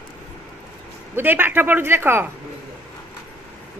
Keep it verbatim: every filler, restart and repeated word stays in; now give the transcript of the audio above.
ବୁଧେଇ ପାଠ ପଢୁଛି ଦେଖ।